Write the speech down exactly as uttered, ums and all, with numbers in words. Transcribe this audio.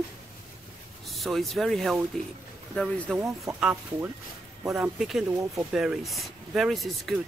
So it's very healthy. There is the one for apple, but I'm picking the one for berries. Berries is good.